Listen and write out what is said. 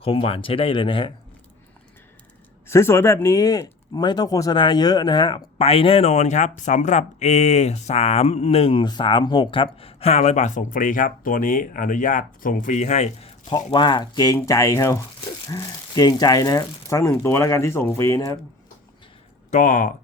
คมหวานใช้ได้เลยนะฮะ สวยๆแบบนี้ไม่ต้องโฆษณาเยอะนะฮะ ไปแน่นอนครับสำหรับ A3136 ครับ 500 บาทส่งฟรีครับ ตัวนี้อนุญาตส่งฟรีให้ เพราะว่าเกรงใจครับ เกรงใจนะฮะสักหนึ่งตัวแล้วกันที่ส่งฟรีนะครับ ก็